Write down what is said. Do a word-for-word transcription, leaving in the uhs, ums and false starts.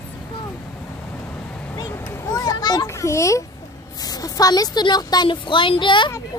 Okay. Vermisst du noch deine Freunde?